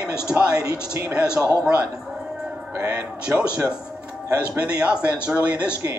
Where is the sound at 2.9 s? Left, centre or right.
Right.